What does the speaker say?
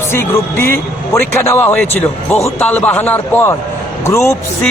C, group D পরীক্ষা নেওয়া হয়েছিল। বহু তাল বাহানার পর গ্রুপ সি।